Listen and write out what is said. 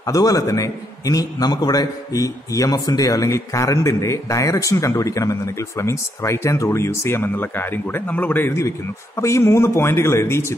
അതുപോലെ തന്നെ ഇനി നമുക്കിവിടെ ഈ EMFന്റെ അല്ലെങ്കിൽ കറണ്ടിന്റെ direction കണ്ടുപിടിക്കണമെന്നുണ്ടെങ്കിൽ Fleming's right hand rule use ചെയ്യാമെന്നുള്ള കാര്യം കൂടെ നമ്മളിവിടെ എഴുതി വെക്കുന്നു. അപ്പൊ ഈ മൂന്ന് പോയിന്റുകൾ എഴുതി.